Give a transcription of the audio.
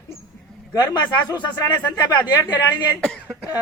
ઘરમાં સાસુ સસરાને સંતાપ્યા, દેર દેરાણીને.